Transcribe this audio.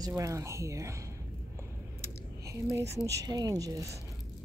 Around here. He made some changes.